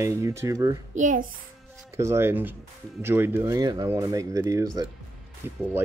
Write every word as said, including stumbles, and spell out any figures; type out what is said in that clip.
A YouTuber? Yes. Because I enjoy doing it and I want to make videos that people like.